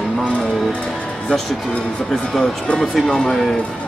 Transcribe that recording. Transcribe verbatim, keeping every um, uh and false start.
Mam zaszczyt zaprezentować promocyjną.